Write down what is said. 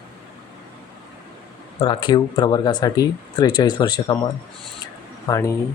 राखीव प्रवर्गासाठी 43 वर्ष कमाल आणि.